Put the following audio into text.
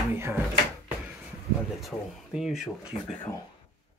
We have a little, the usual cubicle.